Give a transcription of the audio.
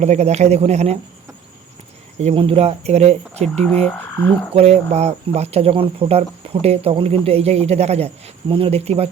আপনাদেরকে দেখাই দেখুন এখানে। এই যে বন্ধুরা, এবারে যে ডিমে মুখ করে বা বাচ্চা যখন ফোটে তখন কিন্তু এই যে এটা দেখা যায় বন্ধুরা, দেখতেই পাচ্ছেন।